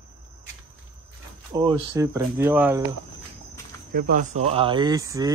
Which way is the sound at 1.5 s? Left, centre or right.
Centre.